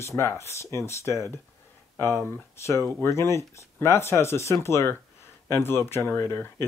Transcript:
Maths instead. So we're going to, Maths has a simpler envelope generator.